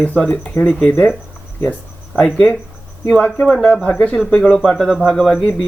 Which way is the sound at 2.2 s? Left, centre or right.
Centre.